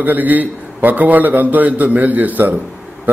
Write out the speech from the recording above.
కలిగి పక్క వాళ్లకు అంతో ఎంతో మేలు చేస్తారు.